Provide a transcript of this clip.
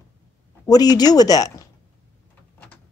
What do you do with that?